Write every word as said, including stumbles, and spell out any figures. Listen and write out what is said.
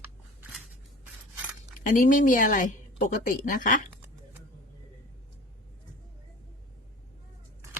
อันนี้ไม่มีอะไรปกตินะคะ